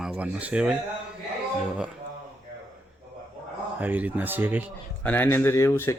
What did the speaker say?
આવવાનો છે ભાઈ. જો આવી રીતના છે કંઈ. અને આની અંદર એવું છે.